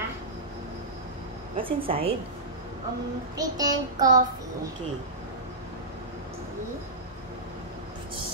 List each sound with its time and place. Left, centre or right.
1.6 s child singing: centre
3.3 s child singing: centre